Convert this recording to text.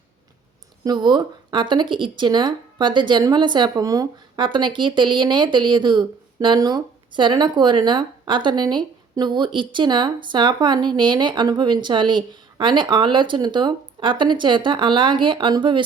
నువ్వు అతనికి ఇచ్చిన 10 జన్మల శాపము అతనికి తెలియనే తెలియదు. నన్ను శరణ కోరిన అతనిని నువ్వు ఇచ్చిన శాపాన్ని నేనే అనుభవించాలి అనే ఆలోచనతో అతని చేత అలాగే.